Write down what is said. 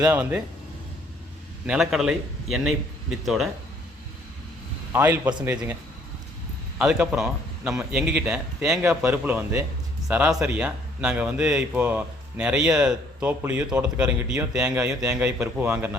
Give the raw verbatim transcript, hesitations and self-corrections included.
இதான் வந்து நிலக்கடலை எண்ணெய் வித்தோட ஆயில் பர்சன்டேஜுங்க. அதுக்கப்புறம் நம்ம எங்ககிட்ட தேங்காய் பருப்பில் வந்து சராசரியாக நாங்கள் வந்து இப்போது நிறைய தோப்புலேயும் தோட்டத்துக்காரங்கிட்டையும் தேங்காயும் தேங்காய் பருப்பு வாங்குறனால.